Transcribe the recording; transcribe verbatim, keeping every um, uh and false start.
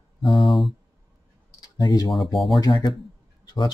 Um, I think he's wearing a bomber jacket, so that's